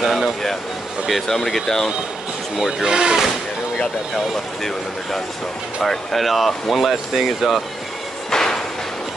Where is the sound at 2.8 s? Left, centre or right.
Centre.